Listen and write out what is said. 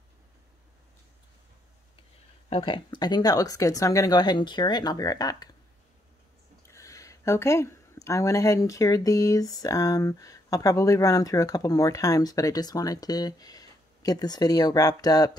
Okay, I think that looks good. So I'm going to go ahead and cure it and I'll be right back. Okay, I went ahead and cured these. I'll probably run them through a couple more times, but I just wanted to get this video wrapped up.